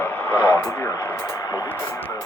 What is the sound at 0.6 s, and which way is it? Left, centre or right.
Speech, left.